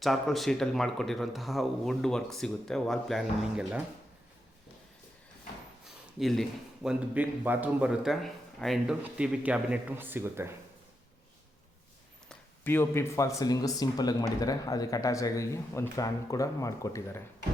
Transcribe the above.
Charcoal ಶೀಟಲ್ಲಿ ಮಾಡಿಕೊಟ್ಟಿರುವಂತಹ wood work ಸಿಗುತ್ತೆ, wall panelling ಎಲ್ಲ. ಇಲ್ಲಿ ಒಂದು ಬಿಗ್ ಬಾತ್ರೂಮ್ ಬರುತ್ತೆ and TV cabinet ಸಿಗುತ್ತೆ. POP fall ceiling ಸಿಂಪಲಾಗಿ ಮಾಡಿದ್ದಾರೆ. ಅದಕ್ಕೆ ಅಟ್ಯಾಚ್ ಆಗಿ ಒಂದು ಫ್ಯಾನ್ ಕೂಡ ಮಾಡಿಕೊಟ್ಟಿದ್ದಾರೆ.